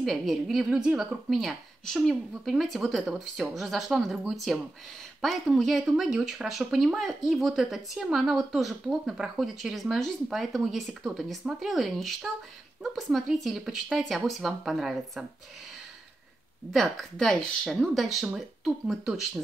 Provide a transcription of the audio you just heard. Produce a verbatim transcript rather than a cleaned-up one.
Верю или в людей вокруг меня. Что мне, вы понимаете, вот это вот все, уже зашла на другую тему. Поэтому я эту Мэгги очень хорошо понимаю, и вот эта тема, она вот тоже плотно проходит через мою жизнь, поэтому если кто-то не смотрел или не читал, ну, посмотрите или почитайте, авось вам понравится. Так, дальше. Ну, дальше мы, тут мы точно